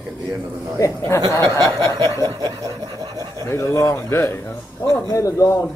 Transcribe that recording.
At the end of the night. Made a long day, huh? Oh, it made a long